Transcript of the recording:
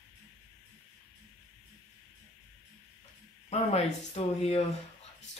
My mate's still here.